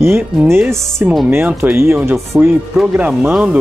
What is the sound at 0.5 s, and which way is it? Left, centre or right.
Speech, right.